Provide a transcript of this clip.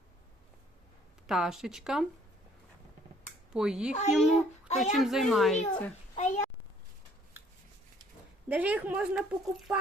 Пташечкам по їхньому, хто чим займається. Даже их можно покупать.